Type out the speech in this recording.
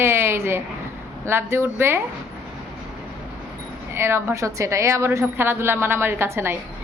এই যে লাফ দিয়ে উঠবে, এর অভ্যাস হচ্ছে এটা। এ আবার সব খেলাধুলা মারামারির কাছে নাই।